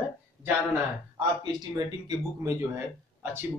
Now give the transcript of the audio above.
जानना है। आपके एस्टिमेटिंग के बुक में जो है अच्छी।